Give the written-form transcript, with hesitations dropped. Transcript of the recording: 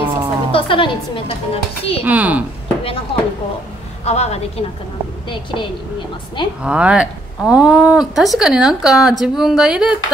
注ぐとさらに冷たくなるし、上の方にこう泡ができなくなるので綺麗に見えますね。はい。あー、確かになんか自分が入れた。